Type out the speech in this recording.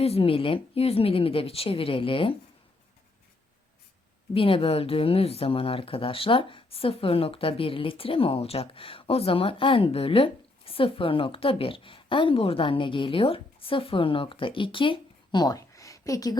100 milim, 100 milimi de bir çevirelim. 1000'e böldüğümüz zaman arkadaşlar 0,1 litre mi olacak? O zaman N bölü 0,1. N buradan ne geliyor? 0,2 mol. Peki.